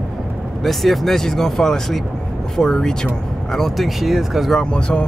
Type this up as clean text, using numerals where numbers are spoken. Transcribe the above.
Let's see if Neji's gonna fall asleep before we reach home. I don't think she is because we're almost home.